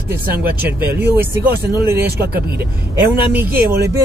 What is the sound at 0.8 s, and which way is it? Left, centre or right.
Speech, centre.